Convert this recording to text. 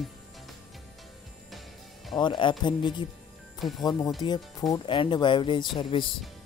और F&B की full form होती है food and beverage service.